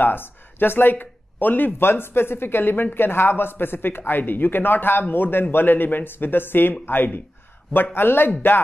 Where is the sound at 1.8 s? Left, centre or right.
Left.